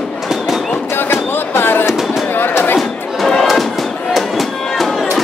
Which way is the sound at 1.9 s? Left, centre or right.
Centre.